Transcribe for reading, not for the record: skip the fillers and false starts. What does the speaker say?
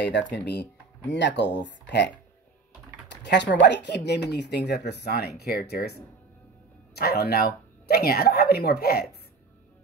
That's gonna be Knuckles' pet. Cashmere, why do you keep naming these things after Sonic characters? I don't know. Dang it, I don't have any more pets.